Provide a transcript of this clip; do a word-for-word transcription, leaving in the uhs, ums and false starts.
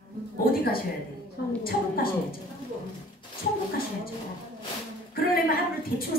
어디 가셔야 돼요? 천국 가셔야죠. 천국 가셔야죠. 그러려면 하루를 대충.